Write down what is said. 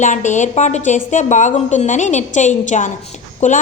ఇలాంటి ఏర్పాటు చేస్తే బాగుంటుందని నిశ్చయించాను.